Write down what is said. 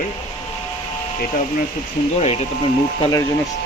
এটা আপনার খুব সুন্দর। এটা তো আপনার নুড কালারের জন্য।